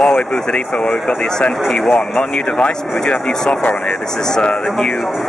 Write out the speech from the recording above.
Huawei booth at IFA where we've got the Ascend P1. Not a new device, but we do have new software on here. This is the new